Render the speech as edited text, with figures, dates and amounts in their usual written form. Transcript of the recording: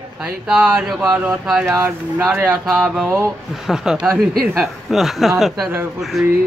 سائين توهان جيڪو آهي سو اسان جا ناريا صاحب هو، سمجهي نه، ماستر جو پٽ.